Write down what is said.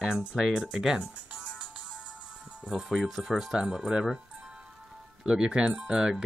and play it again. Well, for you it's the first time, but whatever. Look, you can